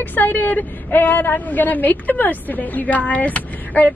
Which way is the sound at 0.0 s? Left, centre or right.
Left.